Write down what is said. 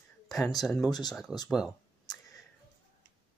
Panzer and motorcycle as well.